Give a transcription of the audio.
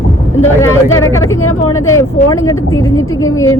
എന്താ പറയാ, ഇത് ഇടക്കിടക്ക് ഇങ്ങനെ പോണതേ ഫോൺ ഇങ്ങോട്ട് തിരിഞ്ഞിട്ട് ഇങ്ങനെ വീണ്.